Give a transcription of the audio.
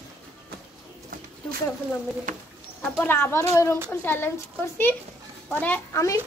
ঢুকে ফেললাম। তারপর আবারও এরকম চ্যালেঞ্জ করছি। পরে আমি।